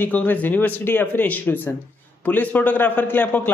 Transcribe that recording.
Recognise university या फिर institution. Police photographer के लिए आपको।